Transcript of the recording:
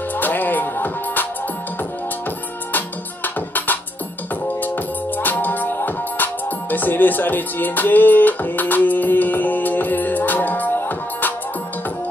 Dang. Me say this are the changes.